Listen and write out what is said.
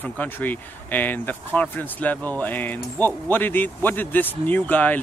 Country, and the confidence level, and what did this new guy